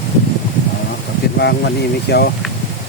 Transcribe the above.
อ๋อก็เป็นว่างวันนี้ไม่เขียว